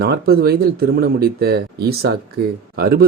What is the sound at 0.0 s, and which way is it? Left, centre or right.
Speech, right.